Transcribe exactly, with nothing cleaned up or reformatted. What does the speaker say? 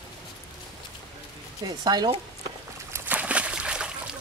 Okay, silo.